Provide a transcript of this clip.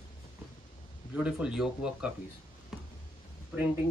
Beautiful yoke work का piece, printing.